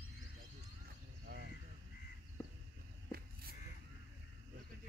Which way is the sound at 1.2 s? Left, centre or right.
Right.